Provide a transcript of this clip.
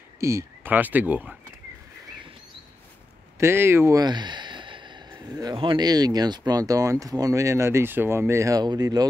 I prestegården. Det er jo han Irgens blant annet var nå en av de som var med her, og de lagde.